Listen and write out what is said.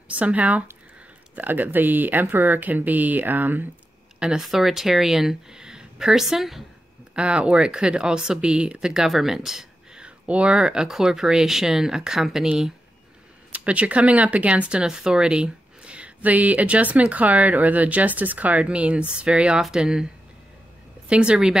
somehow. The Emperor can be an authoritarian person, or it could also be the government or a corporation, a company. But you're coming up against an authority. The adjustment card or the justice card means very often things are